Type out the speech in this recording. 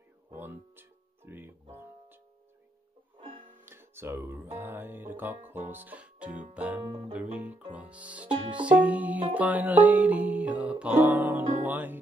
1, 2, 3, 1, 2, 3. So ride a cock horse to Banbury Cross, to see a fine lady upon a white.